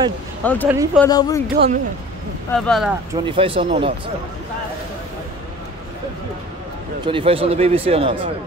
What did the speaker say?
I'm 24 and I wouldn't come here. How about that? Do you want your face on or not? Do you want your face on the BBC or not?